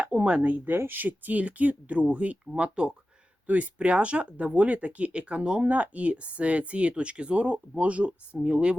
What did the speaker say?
У мене йде ще тільки другий моток. Тобто пряжа доволі таки економна, і з цієї точки зору можу сміливо.